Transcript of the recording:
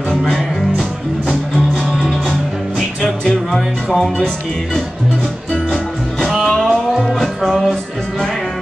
Man. He took to running corn whiskey all across his land.